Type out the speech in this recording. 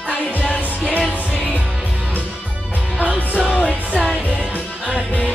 I just can't see. I'm so excited. I